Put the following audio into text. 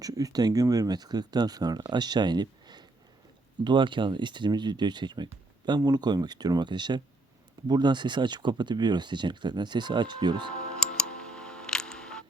Şu üstten gün bölümüne tıkladıktan sonra aşağı inip duvar kağıdına istediğimiz videoyu seçmek. Ben bunu koymak istiyorum arkadaşlar. Buradan sesi açıp kapatabiliyoruz seçeneklerden. Sesi aç diyoruz.